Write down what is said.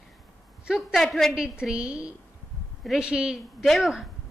Sukta 23, Rishi Dev.